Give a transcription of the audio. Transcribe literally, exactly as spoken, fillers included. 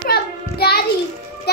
From Daddy.